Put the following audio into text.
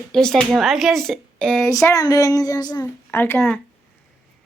Göstereceğim. Arkadaşlar Serhan bir önüne dönsene. Arkana.